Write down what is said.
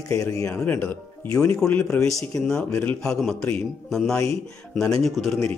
കയറുകയാണ് വേണ്ടത്. യോനിക്കുള്ളിൽ പ്രവേശിക്കുന്ന വിരൽഭാഗം അത്രയും നന്നായി നനഞ്ഞു കുതിർന്നിരിക്കും.